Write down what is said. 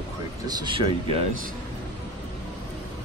Quick, just to show you guys.